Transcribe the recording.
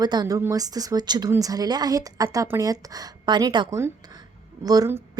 तांदूळ मस्त स्वच्छ धुवून झालेले आहेत. आता आपण यात पाणी टाकून वरून.